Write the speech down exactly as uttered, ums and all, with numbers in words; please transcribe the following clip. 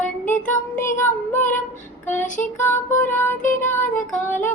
పండితం దిగంబరం కాశికాపురాధినాథ కాల.